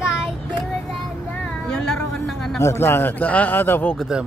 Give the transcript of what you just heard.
Yung laruan ng anak ko. اطلع اطلع، هذا فوق قدام.